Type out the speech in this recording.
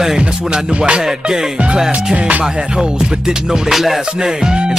That's when I knew I had game. Class came, I had hoes, but didn't know they last name. And